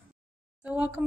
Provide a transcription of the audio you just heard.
So welcome.